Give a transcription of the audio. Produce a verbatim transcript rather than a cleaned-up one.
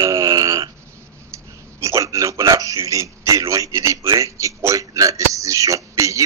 M konn ap suiv li de lwen e de prè, ki kwè nan enstitisyon peyi.